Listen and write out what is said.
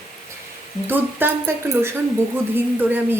দুর্দান্ত একটা লোশন, বহুদিন ধরে আমি।